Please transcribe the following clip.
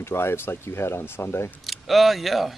Drives like you had on Sunday? Yeah.